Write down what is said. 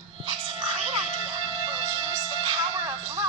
That's a great idea. We'll use the power of love.